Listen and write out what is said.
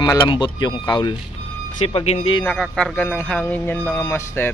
Malambot yung cowl. Kasi pag hindi nakakarga ng hangin yan mga master,